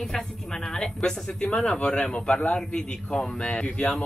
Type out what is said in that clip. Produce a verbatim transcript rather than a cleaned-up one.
Infrasettimanale. Questa settimana vorremmo parlarvi di come viviamo.